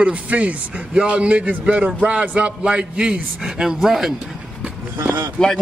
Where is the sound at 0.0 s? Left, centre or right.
Right; by 4.1 s centre.